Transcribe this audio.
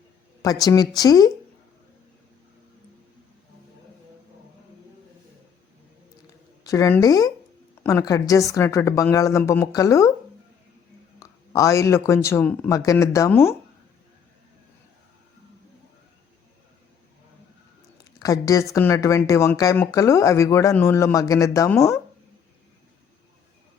పచ్చిమిర్చి, చూడండి మనం కట్ చేసుకున్నటువంటి బంగాళదుంప ముక్కలు ఆయిల్లో కొంచెం మగ్గనిద్దాము. కట్ చేసుకున్నటువంటి వంకాయ ముక్కలు అవి కూడా నూనెలో మగ్గనిద్దాము.